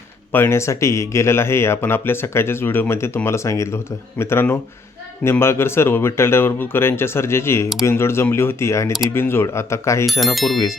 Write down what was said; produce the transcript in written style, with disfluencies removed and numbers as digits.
पळण्यासाठी गेलेला आहे. आपण आपल्या सकाळच्याच व्हिडिओमध्ये तुम्हाला सांगितलं होतं. मित्रांनो, निंबाळकर सर व विठ्ठल ड्रायव्हर बुतकर यांच्या सर्जाची बिनजोड जमली होती आणि ती बिनजोड आता काही क्षणापूर्वीच.